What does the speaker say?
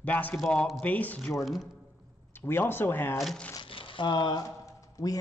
Basketball base Jordan. We also had